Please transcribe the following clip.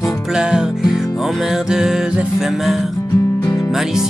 Pour plaire, emmerdeuse éphémère, malicieuse.